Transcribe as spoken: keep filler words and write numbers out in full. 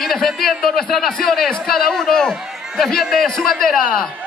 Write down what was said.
Y defendiendo nuestras naciones, cada uno defiende su bandera.